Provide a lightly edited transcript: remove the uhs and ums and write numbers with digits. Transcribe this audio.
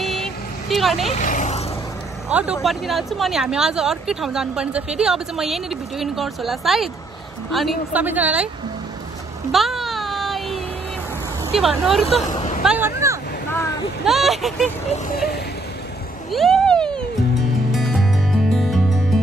के गर्ने, अटो पर्खिरहेको छु। अनि हामी आज अर्कै ठाउँ जानुपर्ने छ फेरि। अब चाहिँ म यहीँनिर भिडियो इन गर्छु होला सायद। अनि सबैजनालाई बाई। के भन्नु अरू त, बाई भन्नु न। बाई।